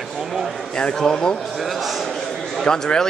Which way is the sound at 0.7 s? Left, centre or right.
Centre.